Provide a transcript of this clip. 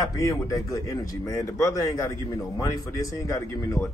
Tap in with that good energy, man. The brother ain't got to give me no money for this. He ain't got to give me no